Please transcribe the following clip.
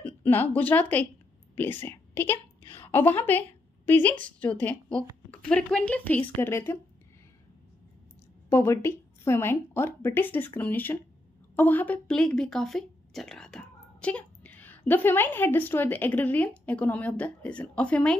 ना गुजरात का एक प्लेस है, ठीक है, और वहाँ पे पीजेंट्स जो थे वो फ्रिक्वेंटली फेस कर रहे थे पॉवर्टी, फेमाइन और ब्रिटिश डिस्क्रिमिनेशन, और वहाँ पे प्लेग भी काफ़ी चल रहा था, ठीक है। The famine had destroyed the agrarian economy of the region, और फेमाइन।